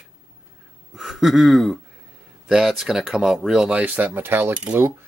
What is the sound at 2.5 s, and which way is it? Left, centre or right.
Speech, centre.